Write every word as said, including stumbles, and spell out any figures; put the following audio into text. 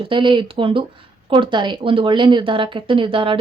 ಜೊತೆಯಲ್ಲೇ ಇದ್ಕೊಂಡು ಕೊಡ್ತಾರೆ. ಒಂದು ಒಳ್ಳೆ ನಿರ್ಧಾರ, ಕೆಟ್ಟ ನಿರ್ಧಾರ.